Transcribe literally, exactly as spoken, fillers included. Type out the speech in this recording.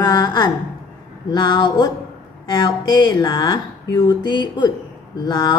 Laut L A ลา U T อุด ลา。